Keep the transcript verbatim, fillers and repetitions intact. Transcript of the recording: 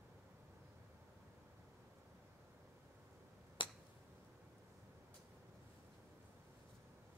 (no speech)